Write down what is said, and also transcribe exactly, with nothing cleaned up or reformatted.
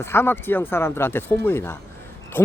사막 지역 사람들한테 소문이 나.